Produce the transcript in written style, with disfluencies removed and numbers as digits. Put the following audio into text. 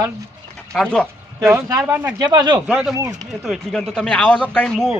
હાર જો. સાર બાર નાખજે પાછો. જો તો હું એ તો એટલી ગણ તો તમે આવો છો કઈ હું.